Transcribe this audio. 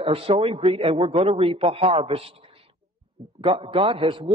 Are sowing greed, and we're going to reap a harvest. God has